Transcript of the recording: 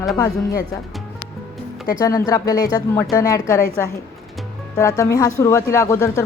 भाजून घ्यायचा. त्याच्यानंतर आपल्याला याच्यात मटण ॲड करायचं आहे. तर आता मी हा सुरुवातीला अगोदर तर.